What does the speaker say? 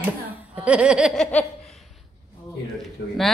Sino dito? Na?